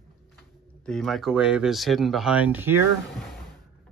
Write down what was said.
The microwave is hidden behind here.